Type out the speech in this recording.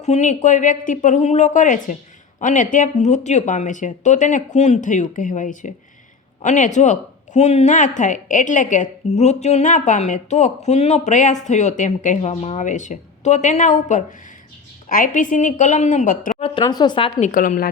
ખૂની કોઈ વ્યક્તિ પર હુમલો કરે છે અને તે મૃત્યુ પામે છે તો તેને ખૂન થયું કહેવાય છે. અને જો ખૂન ના થાય, એટલે કે મૃત્યુ ના પામે, તો ખૂનનો પ્રયાસ થયો તેમ કહેવામાં આવે છે. તો તેના ઉપર આઈપીસીની કલમ નંબર 307ની કલમ લાગે.